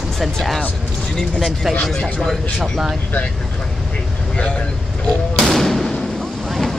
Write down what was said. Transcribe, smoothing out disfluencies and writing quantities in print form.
And sent it out. And then fascia sat down the top line.